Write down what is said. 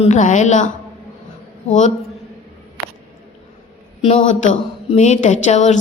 राहायला होत नव्हतं. मी त्याच्यावर.